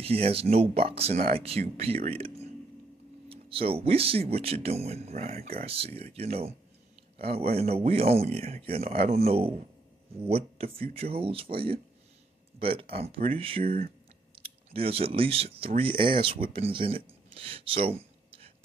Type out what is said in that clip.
He has no boxing IQ, period. So we see what you're doing, Ryan Garcia. You know, we own you. You know, I don't know what the future holds for you, but I'm pretty sure there's at least 3 ass whippings in it. So.